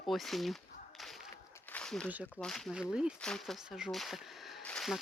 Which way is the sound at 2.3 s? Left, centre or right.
Centre.